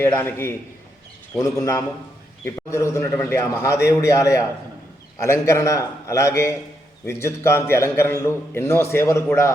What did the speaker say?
చేయడానికి పూనుకున్నాము. ఇప్పుడు జరుగుతున్నటువంటి ఆ మహాదేవుడి ఆలయ అలంకరణ, అలాగే విద్యుత్కాంతి అలంకరణలు, ఎన్నో సేవలు కూడా.